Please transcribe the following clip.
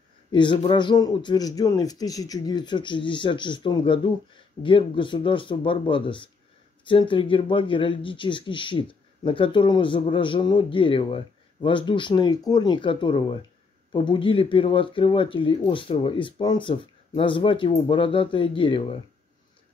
Изображен утвержденный в 1966 году герб государства Барбадос. В центре герба геральдический щит, на котором изображено дерево, воздушные корни которого побудили первооткрывателей острова испанцев назвать его «Бородатое дерево».